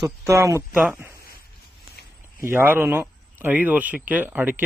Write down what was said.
ಸುತ್ತಮುತ್ತ ಯಾರೂ 5 ವರ್ಷಕ್ಕೆ ಅಡಿಕೆ.